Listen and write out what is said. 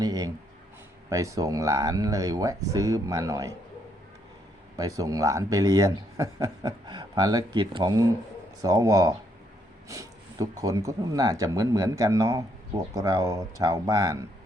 นี่เอง ไปส่งหลานเลยแวะซื้อมาหน่อย ไปส่งหลานไปเรียน ภารกิจของสว ทุกคนก็น่าจะเหมือนกันเนาะพวกเราชาวบ้าน